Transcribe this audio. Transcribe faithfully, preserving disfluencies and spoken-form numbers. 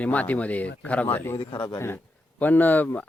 मातीमध्ये खराब झाले. मातीमध्ये खराब झाले. पण अ,